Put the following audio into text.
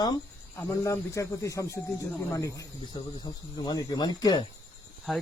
আমার নাম বিচারপতি শামসুদ্দিন চৌধুরী মানিক। বিচারপতি শামসুদ্দিন মানিক। মানিক কে?